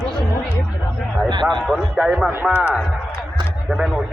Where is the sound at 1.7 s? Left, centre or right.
Centre.